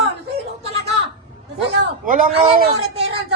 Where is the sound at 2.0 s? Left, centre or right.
Right.